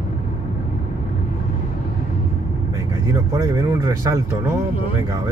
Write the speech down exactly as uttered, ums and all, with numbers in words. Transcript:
Venga, allí nos pone que viene un resalto, ¿no? Pues venga, a ver.